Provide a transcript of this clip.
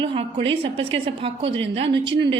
ಹಾಕ್ಕೊಳ್ಳಿ. ಸಬ್ಬಸಿಗೆ ಸೊಪ್ಪು ಹಾಕೋದ್ರಿಂದ ನುಚ್ಚಿನುಂಡೆ.